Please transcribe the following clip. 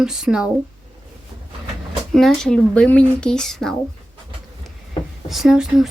Сноу. Наш любименький Сноу. Сноу, Сноу.